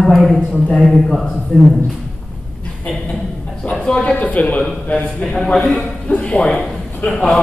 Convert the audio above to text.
Waited till David got to Finland. So I get to Finland, and by this point,